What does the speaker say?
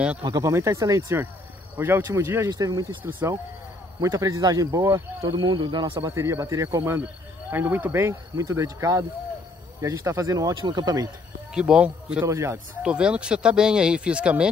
O acampamento está excelente, senhor. Hoje é o último dia, a gente teve muita instrução, muita aprendizagem boa, todo mundo da nossa bateria, bateria comando, tá indo muito bem, muito dedicado e a gente está fazendo um ótimo acampamento. Que bom. Muito elogiados. Tô vendo que você tá bem aí fisicamente.